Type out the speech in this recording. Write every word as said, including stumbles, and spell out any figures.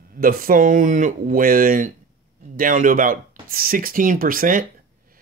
The phone went down to about sixteen percent.